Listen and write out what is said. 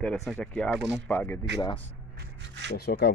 Interessante é que a água não paga, é de graça. O pessoal.